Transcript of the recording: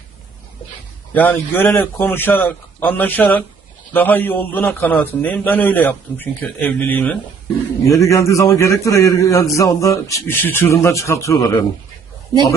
Yani görerek, konuşarak, anlaşarak daha iyi olduğuna kanaatindeyim. Ben öyle yaptım çünkü evliliğimi. Yeri geldiği zaman gerekli de yeri geldiği zaman da işi çığırından çıkartıyorlar yani. Ne?